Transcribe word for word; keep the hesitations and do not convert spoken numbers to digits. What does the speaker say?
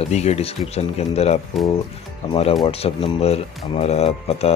सभी के डिस्क्रिप्शन के अंदर आपको हमारा व्हाट्सएप नंबर, हमारा पता।